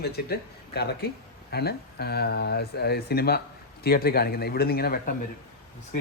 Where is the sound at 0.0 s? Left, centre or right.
Left.